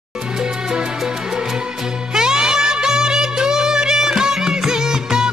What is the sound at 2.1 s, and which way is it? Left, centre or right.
Music, centre.